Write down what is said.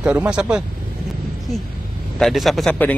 Kat rumah siapa? Ada kucing. Tak ada siapa-siapa dengan.